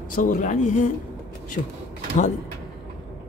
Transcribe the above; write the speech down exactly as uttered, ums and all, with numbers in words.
صور عليها، شوف هذه.